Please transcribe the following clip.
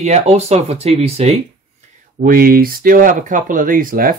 Yeah, also for TBC, we still have a couple of these left.